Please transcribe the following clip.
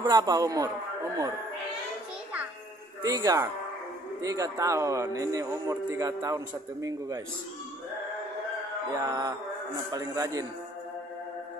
Berapa umur? Umur? 3. 3 tahun. Ini umur 3 tahun 1 minggu, guys. Dia anak paling rajin.